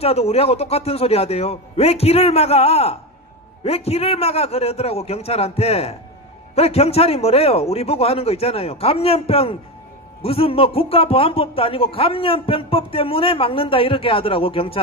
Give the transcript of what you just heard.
자도 우리하고 똑같은 소리 하대요. 왜 길을 막아? 왜 길을 막아? 그러더라고 경찰한테. 그래 경찰이 뭐래요? 우리 보고 하는 거 있잖아요. 감염병 무슨 뭐 국가보안법도 아니고 감염병법 때문에 막는다 이렇게 하더라고 경찰.